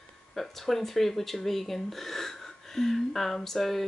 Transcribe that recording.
About 23 of which are vegan. So